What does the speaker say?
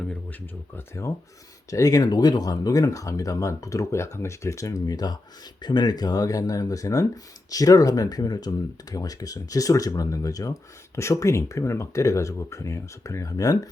의미로 보시면 좋을 것 같아요. 자, A계는 노개는 강합니다만 부드럽고 약한 것이 결점입니다. 표면을 경하게 한다는 것에는 질화를 하면 표면을 좀 경화시킬 수 있는 질소를 집어넣는 거죠. 또 sharpening, 표면을 막 때려가지고 sharpening 하면.